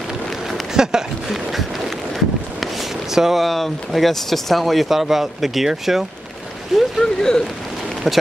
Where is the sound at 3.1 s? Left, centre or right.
Centre.